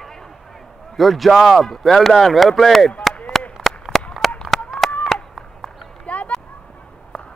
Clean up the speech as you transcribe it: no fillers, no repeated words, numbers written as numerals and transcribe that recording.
Good job. Well done. Well played.